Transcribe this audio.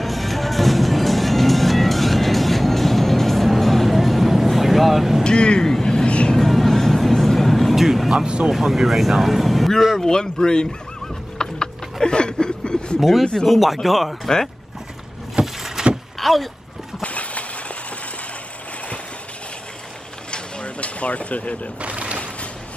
Oh my god. Dude, I'm so hungry right now. We are one brain. Oh my god. Eh? Ow. For the car to hit him.